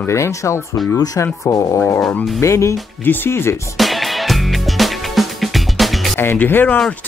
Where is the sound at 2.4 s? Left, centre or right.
Left.